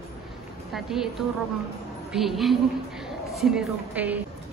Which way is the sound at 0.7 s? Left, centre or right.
Centre.